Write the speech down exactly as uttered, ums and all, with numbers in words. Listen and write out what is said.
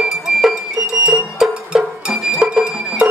(no speech)